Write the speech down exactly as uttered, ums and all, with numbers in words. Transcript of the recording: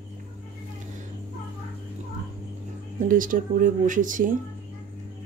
ড্রেসটা পরে বসেছি।